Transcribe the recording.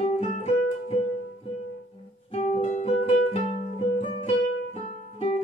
(no speech)